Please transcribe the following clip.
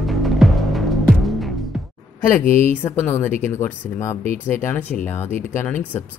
Hello guys, അപ്പം വന്നിരിക്കുന്ന കുറച്ച് സിനിമ അപ്ഡേറ്റ്സ് ആയിട്ടാണ്. ചെല്ലാതെ എടുക്കാനാണെങ്കിൽ.